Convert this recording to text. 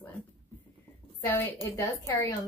One. So it does carry on.